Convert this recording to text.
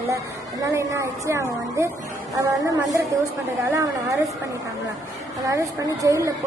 அதனால என்ன ஆயிடுச்சு, அவன் வந்து மந்திரத்தை யூஸ் பண்ணுறதால அவனை அரெஸ்ட் பண்ணிட்டாங்களாம். அவனை அரெஸ்ட் பண்ணி ஜெயிலில்.